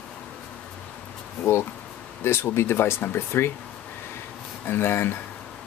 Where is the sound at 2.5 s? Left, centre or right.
Left.